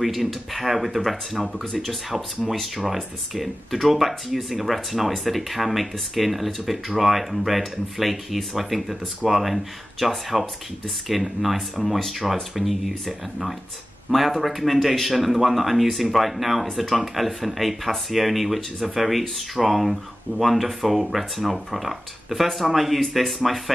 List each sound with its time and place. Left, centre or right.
0.0 s speech: centre
14.1 s speech: centre